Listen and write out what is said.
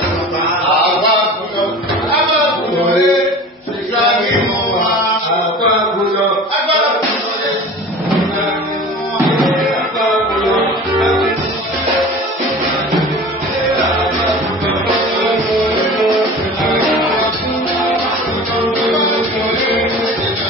Agbagunọ, agbagunọ re, Sisa ghi mu wa. Agbagunọ, agbagunọ re, Sisa ghi mu wa. Agbagunọ, agbagunọ.